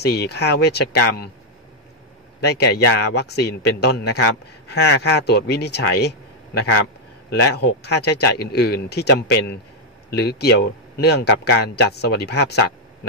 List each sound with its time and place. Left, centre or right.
0.0 s speech: left
2.4 s speech: left